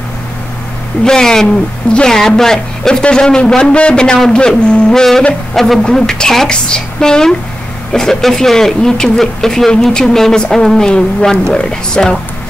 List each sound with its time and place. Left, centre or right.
1.0 s a man's voice: centre
5.5 s a sound: centre
5.9 s speech: centre